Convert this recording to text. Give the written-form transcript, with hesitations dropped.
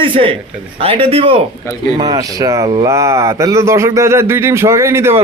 দিছে, একটা দিছে। আর এটা দিব। কালকে। মাশাআল্লাহ, তাহলে তো দর্শক দেখা যায় দুই টিম সহকারে নিতে পারবে।